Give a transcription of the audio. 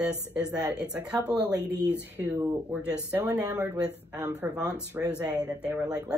This is that it's a couple of ladies who were just so enamored with Provence Rosé that they were like,